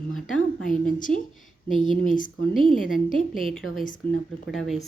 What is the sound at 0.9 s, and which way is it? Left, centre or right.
Speech, left.